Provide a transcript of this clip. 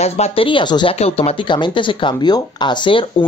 Las baterías, o sea que automáticamente se cambió a ser un